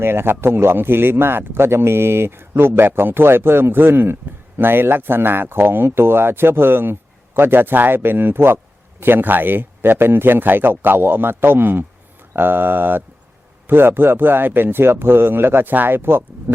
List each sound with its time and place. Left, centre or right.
0.0 s speech: right